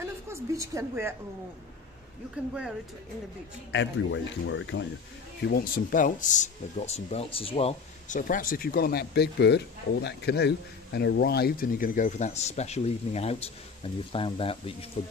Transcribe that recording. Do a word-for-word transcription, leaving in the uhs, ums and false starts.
And of course, beach can wear. Oh, you can wear it in the beach. Everywhere you can wear it, can't you? If you want some belts, they've got some belts as well. So perhaps if you've got on that Big Bird or that canoe and arrived and you're gonna go for that special evening out and you found out that you forgot.